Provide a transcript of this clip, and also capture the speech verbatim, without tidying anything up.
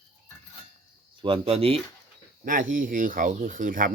ส่วนตัวนี้หน้าที่คือเขาคือคือทำ